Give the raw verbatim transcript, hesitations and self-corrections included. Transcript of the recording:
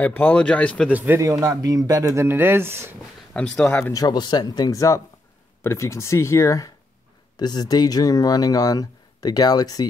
I apologize for this video not being better than it is. I'm still having trouble setting things up. But if you can see here, this is Daydream running on the Galaxy.